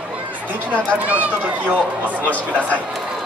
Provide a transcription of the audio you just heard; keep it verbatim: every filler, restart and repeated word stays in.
素敵な旅のひとときをお過ごしください。